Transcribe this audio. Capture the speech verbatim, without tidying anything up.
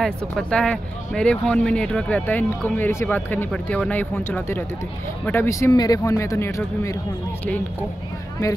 है तो पता है मेरे फ़ोन में नेटवर्क रहता है, इनको मेरे से बात करनी पड़ती है, वरना ये फ़ोन चलाते रहते थे। बट अभी सिम मेरे फ़ोन में है तो नेटवर्क भी मेरे फ़ोन में, इसलिए इनको मेरे।